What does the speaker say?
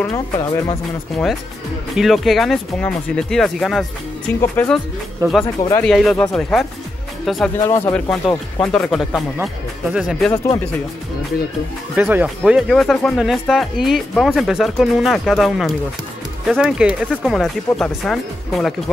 Para ver más o menos cómo es. Y lo que ganes, supongamos, si le tiras y ganas 5 pesos, los vas a cobrar y ahí los vas a dejar. Entonces al final vamos a ver cuánto recolectamos, ¿no? Entonces, ¿empiezas tú o empiezo yo? Empieza tú. Empiezo yo. Yo voy a estar jugando en esta y vamos a empezar con una a cada uno, amigos. Ya saben que esta es como la tipo Tarzán, como la que jugaba.